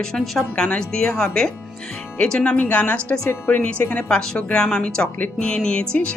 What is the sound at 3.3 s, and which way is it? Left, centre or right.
Speech, left.